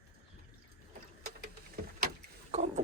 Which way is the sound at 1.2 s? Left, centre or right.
Right.